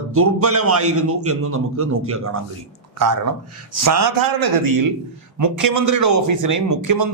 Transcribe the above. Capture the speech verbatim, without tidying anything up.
ദുർബലമായിരുന്നു എന്ന് നമുക്ക് നോക്കിയാൽ കാണാൻ കഴിയും. കാരണം സാധാരണഗതിയിൽ മുഖ്യമന്ത്രിയുടെ ഓഫീസിനെയും മുഖ്യമന്ത്രി